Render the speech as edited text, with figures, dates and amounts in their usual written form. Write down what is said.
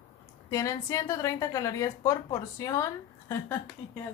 Tienen 130 calorías por porción. Ya.